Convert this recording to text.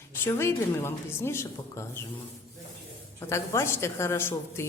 Що вийде, ми вам пізніше покажемо. Отак, бачите, хорошо.